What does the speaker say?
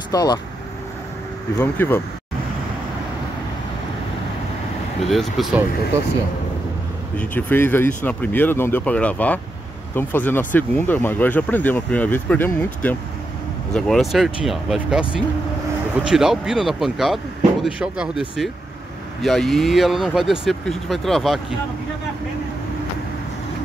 Está lá. E vamos que vamos. Beleza, pessoal? Então tá assim, ó. A gente fez isso na primeira, não deu pra gravar. Estamos fazendo a segunda, mas agora já aprendemos. A primeira vez perdemos muito tempo. Mas agora é certinho, ó. Vai ficar assim. Eu vou tirar o pino na pancada, vou deixar o carro descer. E aí ela não vai descer porque a gente vai travar aqui.